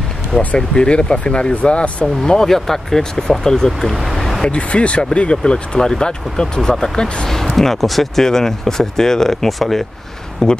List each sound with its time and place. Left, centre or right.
0.6 s speech: left
2.3 s speech: centre
3.9 s speech: centre
4.5 s speech: left; by 10.6 s centre